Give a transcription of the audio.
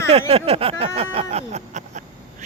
ใน Google.